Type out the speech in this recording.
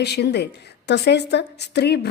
शिंदे तसेच स्त्री.